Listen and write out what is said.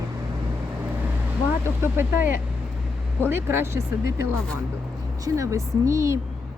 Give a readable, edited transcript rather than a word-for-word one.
Багато хто питає, коли краще садити лаванду. Чи навесні,